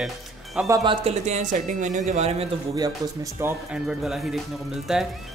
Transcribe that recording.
अब आप बात कर लेते हैं सेटिंग मेन्यू के बारे में, तो वो भी आपको इसमें स्टॉक एंड्रॉइड वाला ही देखने को मिलता है।